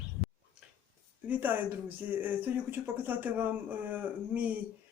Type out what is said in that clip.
Вітаю, друзі! Сьогодні хочу показати вам мій